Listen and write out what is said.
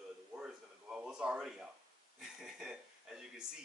The word is gonna go out. Well, it's already out. As you can see.